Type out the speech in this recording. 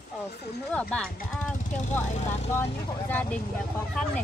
Phụ nữ ở bản đã kêu gọi bà con những hộ gia đình khó khăn này.